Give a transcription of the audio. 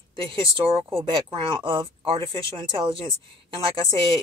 The historical background of artificial intelligence. And like I said,